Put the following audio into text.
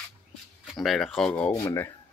Đây là kho gỗ của mình đây.